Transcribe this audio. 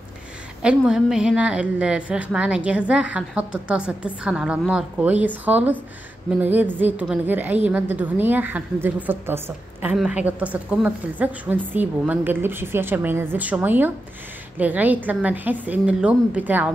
المهم هنا الفراخ معانا جاهزة، هنحط الطاسه تسخن على النار كويس خالص من غير زيت ومن غير اي مادة دهنية. هننزله في الطاسه، اهم حاجة الطاسه تكون ما بتلزقش، ونسيبه ما نقلبش فيه عشان ما ينزلش مية لغاية لما نحس ان اللون بتاعه.